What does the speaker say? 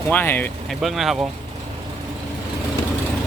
หัวให้เบิ้งนะครับผม